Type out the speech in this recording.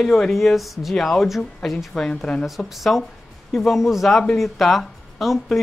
Melhorias de áudio, a gente vai entrar nessa opção e vamos habilitar